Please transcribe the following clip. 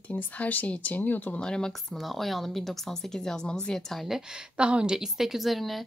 Her şey için YouTube'un arama kısmına Oya Hanım 1098 yazmanız yeterli. Daha önce istek üzerine